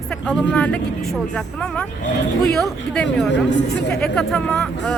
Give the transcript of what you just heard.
Yüksek alımlarla gitmiş olacaktım ama bu yıl gidemiyorum. Çünkü ek atama